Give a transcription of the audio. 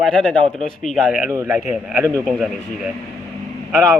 အထက်တန်းကျောင်းသူတို့ speaker တွေအဲ့လိုလိုက်ထည့်မယ်အဲ့လိုမျိုးပုံစံတွေရှိတယ်အဲ့ဒါ။